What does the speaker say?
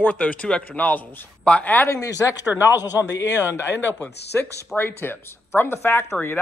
Those two extra nozzles. By adding these extra nozzles on the end, I end up with 6 spray tips. From the factory, it